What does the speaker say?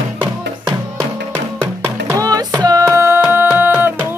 Muso.